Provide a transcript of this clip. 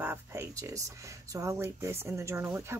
Pages. So I'll leave this in the journal. Look how